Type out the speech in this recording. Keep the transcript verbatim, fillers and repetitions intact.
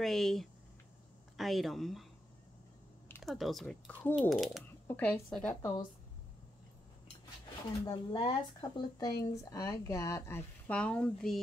Item. I thought those were cool. Okay, so I got those. And the last couple of things I got, I found the